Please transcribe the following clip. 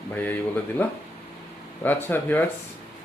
ভাইয়াই বলে দিল। আচ্ছা ভিউয়ার্স,